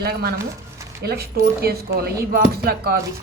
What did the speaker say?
ఇలాగ మనము ఇలా స్టోర్ చేసుకోవాలి. ఈ బాక్స్లో కాదు.